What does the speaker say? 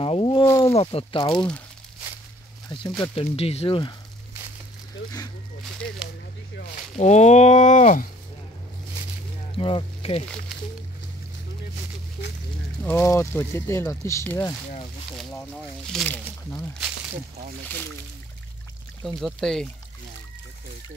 Ua loj tas tas, hais xyoob koj raws nrig xwb. Ua, ok. Ua, tuam ces dej los tib si lawm. Nó tau ntxuav tes.